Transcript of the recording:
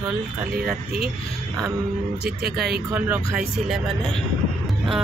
হ'ল কালি ৰাতি যেতিয়া গাড়ীখন ৰখাইছিলে মানে।